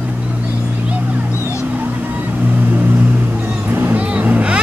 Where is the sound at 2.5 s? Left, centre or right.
Right.